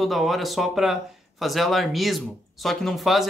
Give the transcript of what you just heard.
Toda hora só para fazer alarmismo, só que não fazem.